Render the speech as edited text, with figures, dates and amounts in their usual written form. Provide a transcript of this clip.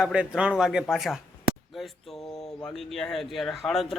આપણે 3 વાગે પાછા. ગઈશ તો વાગી ગયા છે અત્યારે 3:30.